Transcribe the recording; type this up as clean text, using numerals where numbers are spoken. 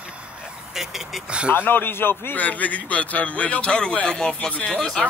I know these your people. Man, nigga, you better turn the Ninja Turtle with your motherfucking joints.